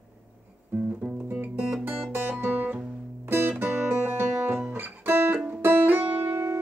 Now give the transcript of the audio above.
(no speech)